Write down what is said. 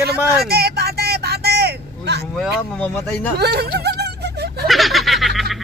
Naman. Pate, pate, pate! Uy, mamaya, mamamatay na.